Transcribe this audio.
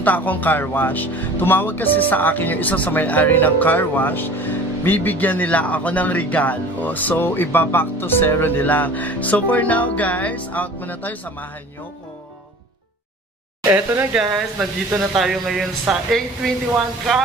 Akong car wash. Tumawag kasi sa akin yung isa sa may-ari ng car wash. Bibigyan nila ako ng regalo. So, iba-back to zero nila. So, for now guys, out muna tayo. Samahan niyo ko. Eto na guys, nandito na tayo ngayon sa A21 Car.